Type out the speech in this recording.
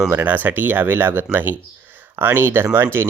मरणासाठी यावे लागत नाही आणि धर्मांचे.